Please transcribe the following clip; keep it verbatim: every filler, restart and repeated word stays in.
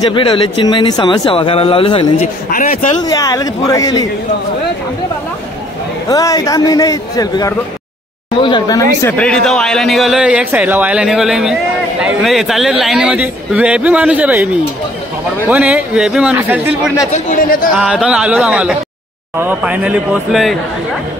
चपली ठेवले चिन्मयनी समाजसेवा करायला लावले सगळ्यांची. अरे चल यायला, ती पुरं गेली. अय, थांब, मी नाही सेल्फी काढतो. बघू शकता ना, मी सेपरेट इथं व्हायला निघालोय, एक साईडला व्हायला निघालोय मी. नाही, चालले लाईनीमध्ये. व्हीआयपी माणूस आहे भाई मी. कोण आहे? व्हीआयपी माणूस आहे. हा, आता आलो, आलो, फायनली पोहोचलोय.